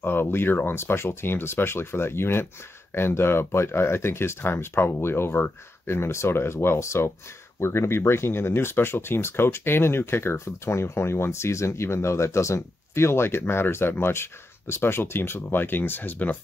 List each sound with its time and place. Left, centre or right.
0.0 s speech: left